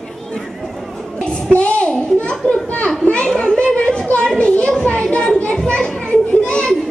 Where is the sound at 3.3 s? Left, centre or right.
Centre.